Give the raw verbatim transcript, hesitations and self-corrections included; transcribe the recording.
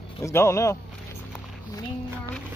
It's gone now.